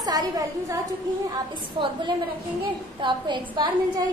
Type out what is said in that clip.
सारी वैल्यूज आ चुकी हैं, आप इस फॉर्मूले में रखेंगे तो आपको एक्स बार मिल जाएगी।